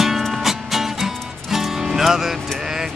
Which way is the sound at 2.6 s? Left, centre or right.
Centre.